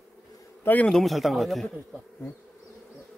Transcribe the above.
따기는 너무 잘 딴 것 같아. 옆에도 있어. 응?